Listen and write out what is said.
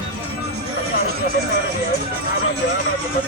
50 રૂપિયા, 50 રૂપિયા. આ બાજુ, આ બાજુ.